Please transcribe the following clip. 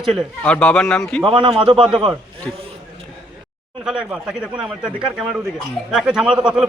ছেলে। আর বাবার নাম কি? বাবার নাম মাধব বাদ্যকর। ঠিক। খালি একবার তাকে দেখুন, আমার দিকার ক্যামেরার ওদিকে একটা ঝামেলা তো কতগুলো।